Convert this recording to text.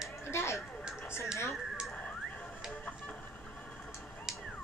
I died somehow.